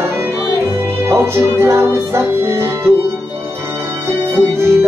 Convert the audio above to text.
Oczy mdlały z zachwytu, twój widok.